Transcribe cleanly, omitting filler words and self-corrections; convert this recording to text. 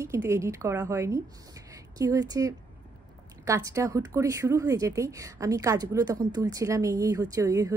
কিন্তু এডিট করা হয়নি। কি হয়েছে, কাজটা হুট করে শুরু হয়ে যেতেই আমি কাজগুলো তখন তুলছিলাম, এই এই হচ্ছে, ওই।